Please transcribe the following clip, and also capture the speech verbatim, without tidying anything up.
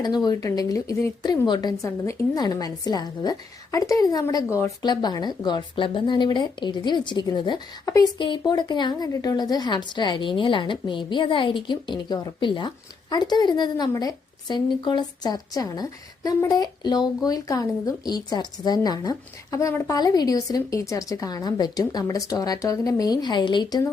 കടന്നു പോയിട്ടുണ്ടെങ്കിലും ഇതിന് ഇത്ര ഇമ്പോർട്ടൻസ് ഉണ്ടെന്ന് ഇന്നാണ് മനസ്സിലാകുന്നത്. അടുത്ത വരുന്നത് നമ്മുടെ ഗോൾഫ് ക്ലബ്ബാണ്. ഗോൾഫ് ക്ലബ്ബ് എന്നാണ് ഇവിടെ എഴുതി വെച്ചിരിക്കുന്നത്. അപ്പോൾ ഈ സ്കേറ്റ് ബോർഡൊക്കെ ഞാൻ കണ്ടിട്ടുള്ളത് ഹാംസ്റ്റർ അരീനയിലാണ്. മേ ബി അതായിരിക്കും, എനിക്ക് ഉറപ്പില്ല. അടുത്ത വരുന്നത് നമ്മുടെ സെന്റ് നിക്കോളസ് ചർച്ചാണ്. നമ്മുടെ ലോഗോയിൽ കാണുന്നതും ഈ ചർച്ച് തന്നെയാണ്. അപ്പോൾ നമ്മുടെ പല വീഡിയോസിലും ഈ ചർച്ച് കാണാൻ പറ്റും. നമ്മുടെ സ്റ്റോറാറ്റോർഗിന്റെ മെയിൻ ഹൈലൈറ്റ് എന്ന്.